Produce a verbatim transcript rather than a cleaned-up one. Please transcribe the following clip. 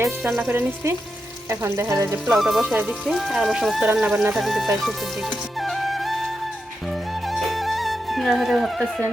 রান্না করে নিচ্ছি। এখন দেখা যায় যে পোলাওটা বসায় দিচ্ছি, আর আমার সমস্ত রান্না বান্নাটা কিন্তু প্রায় শেষের দিকে। আপনারা হয়তো ভাবতেছেন।